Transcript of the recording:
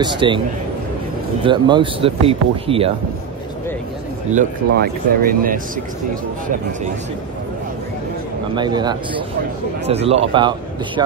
Interesting that most of the people here look like they're in their 60s or 70s. And maybe that says a lot about the show.